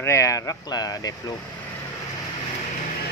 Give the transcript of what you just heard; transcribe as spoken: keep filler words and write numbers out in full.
Ra rất là đẹp luôn.